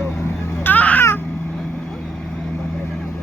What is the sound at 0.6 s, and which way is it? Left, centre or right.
Babbling, left.